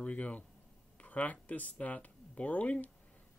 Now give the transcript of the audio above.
Here we go. Practice that borrowing.